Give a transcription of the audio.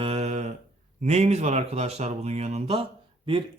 Neyimiz var arkadaşlar bunun yanında? Bir